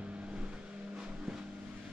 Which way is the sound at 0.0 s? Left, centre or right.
Right.